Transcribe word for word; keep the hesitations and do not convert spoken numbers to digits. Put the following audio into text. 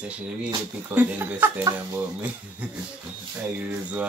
She really pick up them question about me. I just.